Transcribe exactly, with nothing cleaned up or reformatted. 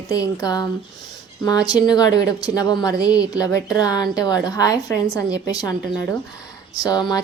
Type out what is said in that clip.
అయితే ఇంకా మా చిన్నగాడు వీడు చిన్న బొమ్మరిది ఇట్లా బెటరా అంటే వాడు హాయ్ ఫ్రెండ్స్ అని చెప్పేసి అంటున్నాడు. సో మా.